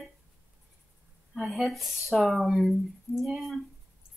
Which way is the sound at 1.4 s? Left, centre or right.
Centre.